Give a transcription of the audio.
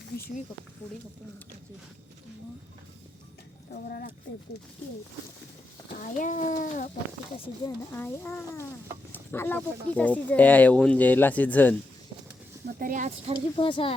पिशवी पुढे कपूर. तवरा लागतोय, पोपटी आहे. आया पोपटीचा सीझन आया, आला पोपटीचा सीझन. पोपट्या येऊन जेला सीझन. मग तरी आज ठरली फस आहे.